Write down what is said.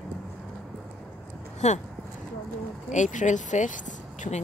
Huh. April 5th,